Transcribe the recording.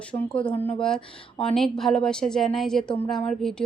অসংখ্য ধন্যবাদ, অনেক ভালোবাসা জানাই যে তোমরা আমার ভিডিও।